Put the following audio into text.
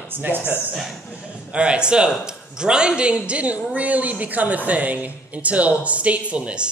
Next slide. All right, so grinding didn't really become a thing until statefulness